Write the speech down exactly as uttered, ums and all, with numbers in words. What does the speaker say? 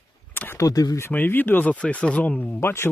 Хто дивився мої відео за цей сезон, бачили.